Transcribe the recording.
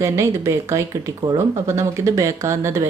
തന്നെ ഇത് ബേക്കായി കിട്ടിക്കോളും. അപ്പോൾ നമുക്കിത് ബേക്കാകുന്നത് വരെ.